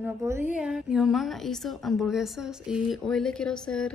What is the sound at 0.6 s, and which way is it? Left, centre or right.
A woman's voice, centre.